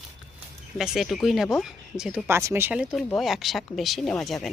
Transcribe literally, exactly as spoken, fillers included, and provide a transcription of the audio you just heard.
ব্যাস এটুকুই নেব, যেহেতু পাঁচ মেশালে তুলবো, এক শাক বেশি নেওয়া যাবে না।